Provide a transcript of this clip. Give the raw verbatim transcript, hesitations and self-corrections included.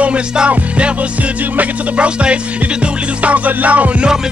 And stone. Never should you make it to the bro stage. If you do, leave them stones alone. Norman.